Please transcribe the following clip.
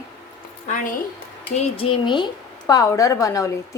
आणि ही जी मी पावडर बनवली.